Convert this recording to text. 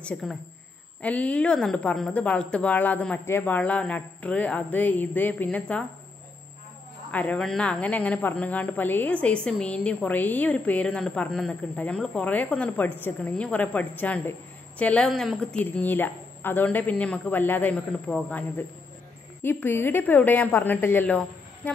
വെച്ചേക്കണ്. എല്ലാം ഒന്നുണ്ട് പറഞ്ഞത്. വളത്ത് ബാള, അത് മറ്റേ ബാള, നട്ടറ്, അത് ഇത്, പിന്നെത്താ അരവണ്ണ, അങ്ങനെ അങ്ങനെ പറഞ്ഞുകാണ്ട് പല സൈസ് മീനിന്റെയും കുറേ ഒരു പേര് എന്നാണ് പറഞ്ഞു നിൽക്കുന്നുണ്ട്. നമ്മൾ കുറേയൊക്കെ ഒന്നാണ് പഠിച്ചേക്കണ്. ഇനിയും കുറേ പഠിച്ചാണ്ട് ചിലതൊന്നും നമുക്ക് തിരിഞ്ഞില്ല. അതുകൊണ്ടേ പിന്നെ നമുക്ക് വല്ലാതെ നമുക്കുണ്ട് പോകാഞ്ഞത്. ഈ പീടിക ഇപ്പോൾ എവിടെ ഞാൻ പറഞ്ഞിട്ടില്ലല്ലോ.